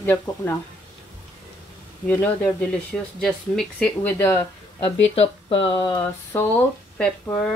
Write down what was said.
They're cooked now. You know they're delicious. Just mix it with a bit of salt, pepper.